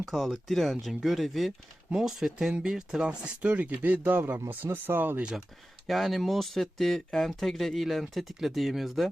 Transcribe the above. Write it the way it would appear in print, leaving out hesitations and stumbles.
K'lık direncin görevi MOSFET'in bir transistör gibi davranmasını sağlayacak. Yani MOSFET'i entegre ile tetiklediğimizde.